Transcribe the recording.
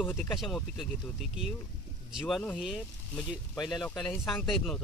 होते कशामुळे पिकं घेत होते की जीवाणू हे म्हणजे पहिल्या लोकांना हे सांगता येत नव्हतं.